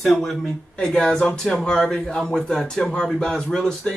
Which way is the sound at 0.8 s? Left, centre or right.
Centre.